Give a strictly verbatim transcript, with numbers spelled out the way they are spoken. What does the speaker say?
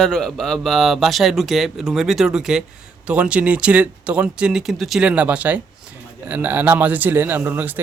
বা- বা- বাসায় ঢুকে, রুমের ভিতরে ঢুকে, তখন তিনি ছিলেন, তখন তিনি কিন্তু ছিলেন না বাসায়, না- নামাজে ছিলেন। আমরা ওনার কাছ থেকে।